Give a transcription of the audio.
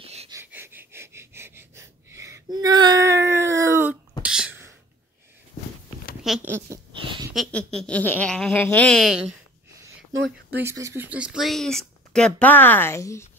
No. No, please, please, please, please, please. Goodbye.